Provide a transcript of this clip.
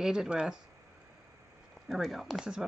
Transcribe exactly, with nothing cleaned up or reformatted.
With. There we go. This is what